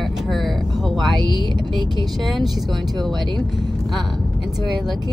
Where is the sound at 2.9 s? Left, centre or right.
Centre.